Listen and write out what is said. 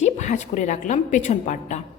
ভাঁজ করে রাখলাম পেছন পাটটা।